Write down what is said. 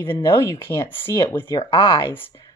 Even though you can't see it with your eyes.